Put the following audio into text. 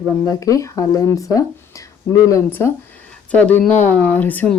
ಬಂದಾಕಿ ಆ lens, blue lens. So ಅದು ಇನ್ನೂ ರಿಸೀವ್.